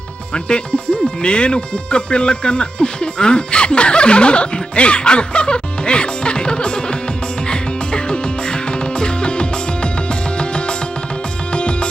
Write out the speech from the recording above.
అంటే నేను కుక్క పిల్ల కన్నా ఏయ్, ఆగు. ఏయ్, ఏయ్.